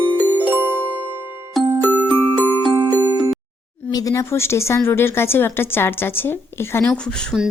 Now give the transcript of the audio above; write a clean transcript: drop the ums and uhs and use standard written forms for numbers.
Medinipur station রোডের কাছেও একটা চার্চ আছে, এখানেও খুব সুন্দর।